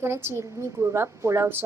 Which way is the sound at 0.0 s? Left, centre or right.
Right.